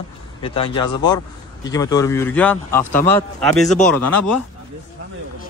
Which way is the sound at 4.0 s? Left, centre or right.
Left.